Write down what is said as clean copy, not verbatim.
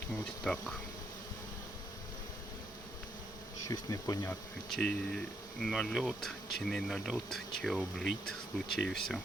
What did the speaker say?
Ось так. Щось непонятне. Чи нальот, чи не нальот, чи обліт случився.